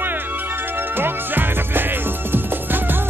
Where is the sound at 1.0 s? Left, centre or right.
Right.